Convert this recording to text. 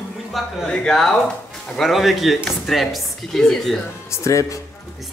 Muito bacana. Legal. Agora vamos ver aqui. Straps. O que que é isso aqui? Strap.